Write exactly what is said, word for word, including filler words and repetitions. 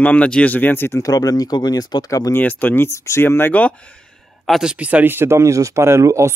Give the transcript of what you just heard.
Mam nadzieję, że więcej ten problem nikogo nie spotka, bo nie jest to nic przyjemnego. A też pisaliście do mnie, że już parę osób